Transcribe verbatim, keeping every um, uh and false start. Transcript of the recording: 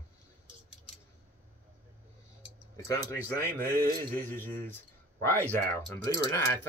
The company's name is, is, is, is Weizow. And believe it or not, I